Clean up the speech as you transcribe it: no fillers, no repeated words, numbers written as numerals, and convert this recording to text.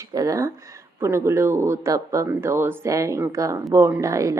కదా. పునుగులు, ఊతప్పం, దోశ, ఇంకా బోండా ఇలా.